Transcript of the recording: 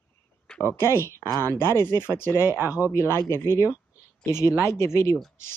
Okay, that is it for today. I hope you like the video. If you like the video,